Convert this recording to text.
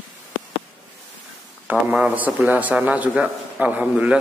Kamar sebelah sana juga alhamdulillah.